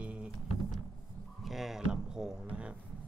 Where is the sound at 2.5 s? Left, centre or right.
Centre.